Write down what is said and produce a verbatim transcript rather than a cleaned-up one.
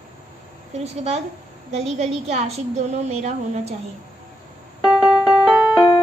फिर उसके बाद गली गली के आशिक दोनों मेरा होना चाहिए।